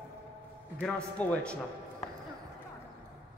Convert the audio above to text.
Gra społeczna.